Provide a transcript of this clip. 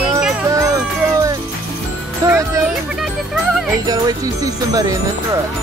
Throw it, throw it. Throw it, Zoe. You forgot to throw it. Hey, you got to wait till you see somebody and then throw it.